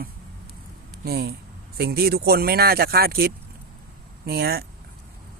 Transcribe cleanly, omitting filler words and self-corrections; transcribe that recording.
นี่ สิ่งที่ทุกคนไม่น่าจะคาดคิด นี่ฮะ